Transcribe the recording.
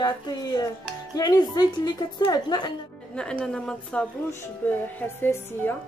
يعطي يعني الزيت اللي كتساعدنا اننا ما نتصابوش بحساسيه.